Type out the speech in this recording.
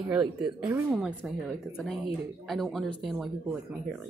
Hair like this. Everyone likes my hair like this, and I hate it. I don't understand why people like my hair like